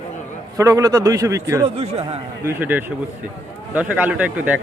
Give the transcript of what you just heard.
ছোটোগুলো তো 200 বিক্রি হয়। 200, হ্যাঁ। 200 150 বুঝছি। দর্শক আলুটা একটু দেখ।